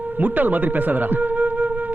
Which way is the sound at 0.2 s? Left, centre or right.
Right.